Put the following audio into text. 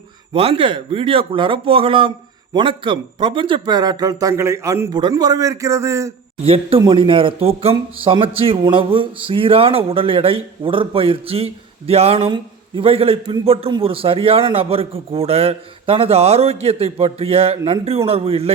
வாங்க வீடியோக்குள்ளார போகலாம். வணக்கம். பிரபஞ்ச பேராற்றல் தங்களை அன்புடன் வரவேற்கிறது. 8 மணி நேர தூக்கம், சமச்சீர் உணவு, சீரான உடல் எடை, உடற்பயிற்சி, தியானம் இவைகளை பின்பற்றும் ஒரு சரியான நபருக்கு கூட தனது ஆரோக்கியத்தை பற்றிய நன்றி உணர்வு இல்லை.